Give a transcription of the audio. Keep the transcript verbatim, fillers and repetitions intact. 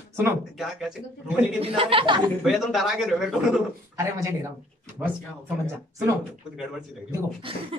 सुनो। क्या कैसे रोने के दिन आ रहे हैं? भैया तुम डरा के रहे हो मेरे को। अरे मजे ले रहा हूँ बस, समझ जा। सुनो कुछ गड़बड़ सी लग रही है। देखो।